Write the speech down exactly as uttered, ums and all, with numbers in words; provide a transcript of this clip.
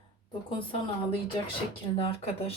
Dokunsan ağlayacak şekilde arkadaşlar.